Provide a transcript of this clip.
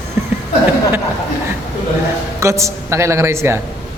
Coach, nakailang rice ka?